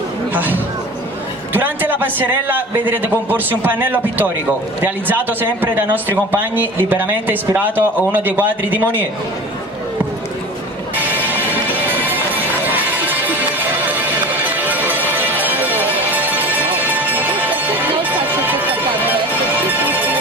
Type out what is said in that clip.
Durante la passerella vedrete comporsi un pannello pittorico, realizzato sempre dai nostri compagni, liberamente ispirato a uno dei quadri di Monet.